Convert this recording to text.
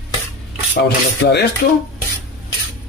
Vamos a mezclar esto.